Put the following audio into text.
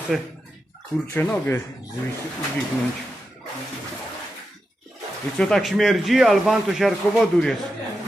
Kurczę nogę zwichnąć. I co tak śmierdzi? Alban to siarkowodór jest.